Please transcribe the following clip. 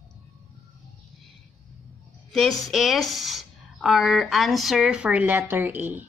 This is our answer for letter A.